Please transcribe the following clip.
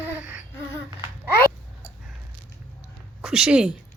খুশি?